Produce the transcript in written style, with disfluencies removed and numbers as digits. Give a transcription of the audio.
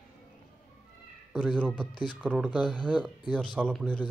Reserve 32 crore का है। ये हर साल अपने।